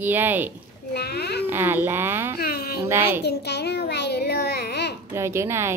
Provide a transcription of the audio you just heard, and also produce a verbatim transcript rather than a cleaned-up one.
Gì đây? Lá. À, lá. Còn đây. Trên cây nó bay được luôn à. Rồi chữ này.